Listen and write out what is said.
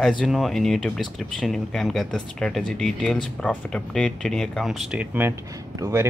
As you know, in YouTube description you can get the strategy details, profit update, trading account statement. To verify.